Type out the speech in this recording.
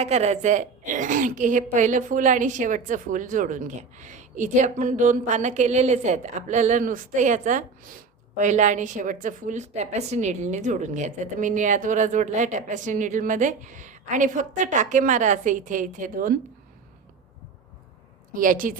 करायचं आहे की हे पहिलं फूल आणि शेवटचं फूल जोडून घ्या. इथे आपण दोन पानं केलेलेच आहेत, आपल्याला नुसतं याचा पहिलं आणि शेवटचं फूल टॅपॅस्ट्री निडलने जोडून घ्यायचं आहे. तर मी निळा दोरा जोडला आहे टॅपॅस्ट्री निडलमध्ये आणि फक्त टाके मारा असे इथे इथे दोन. याची.